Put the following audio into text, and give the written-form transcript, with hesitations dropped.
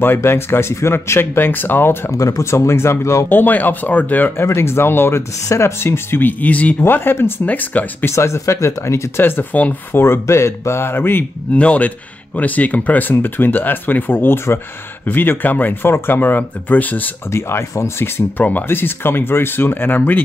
By Benks, guys. If you want to check Benks out, I'm gonna put some links down below. All my apps are there, everything's downloaded. The setup seems to be easy. What happens next, guys? Besides the fact that I need to test the phone for a bit, but I really know that you want to see a comparison between the S24 Ultra video camera and photo camera versus the iPhone 16 Pro Max. This is coming very soon, and I'm really